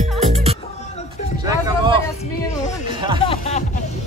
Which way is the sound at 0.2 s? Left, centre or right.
Centre.